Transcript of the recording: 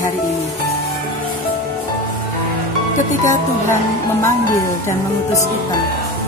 Hari ini. Ketika Tuhan memanggil dan mengutus kita,